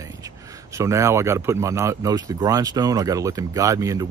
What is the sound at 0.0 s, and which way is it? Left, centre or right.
Speech, centre.